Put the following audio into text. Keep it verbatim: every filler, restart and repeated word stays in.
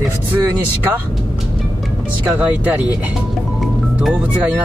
で、普通に鹿鹿がいたり、動物がいます。